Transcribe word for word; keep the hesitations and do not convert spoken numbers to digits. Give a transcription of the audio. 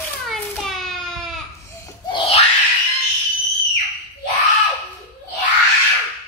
Want that.